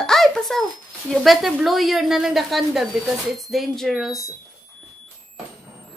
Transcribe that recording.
Ay, pasaw! You better blow your na lang the candle because it's dangerous.